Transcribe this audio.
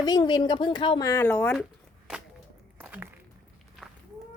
วิ่งวินก็เพิ่งเข้ามาร้อน